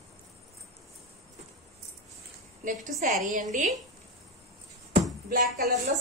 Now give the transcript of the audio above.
Next sari అండి, black colour లో.